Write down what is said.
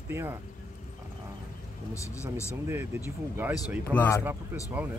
Tem como se diz, a missão de divulgar isso aí para mostrar pro pessoal, né?